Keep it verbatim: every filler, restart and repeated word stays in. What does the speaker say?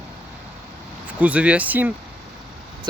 В кузові А сім.